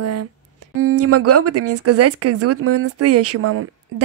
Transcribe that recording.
Не могла бы ты мне сказать, как зовут мою настоящую маму?